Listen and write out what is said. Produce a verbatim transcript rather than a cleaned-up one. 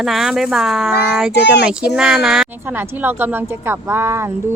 นะ บ๊ายบาย เจอกันใหม่คลิปหน้านะ ในขณะที่เรากำลังจะกลับบ้านดู